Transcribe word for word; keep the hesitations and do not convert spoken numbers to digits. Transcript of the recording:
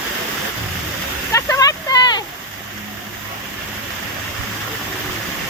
कसं वाटतंय?